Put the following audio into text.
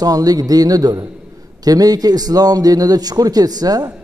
Insonlik dinidir. Kimiki islom dinida chuqur ketsa.